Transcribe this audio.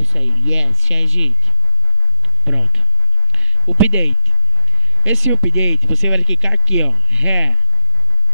Isso aí, yes, change it. Pronto. Update. Esse update, você vai clicar aqui, ó, Ré.